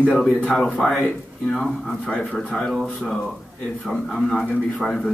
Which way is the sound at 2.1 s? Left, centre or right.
Centre.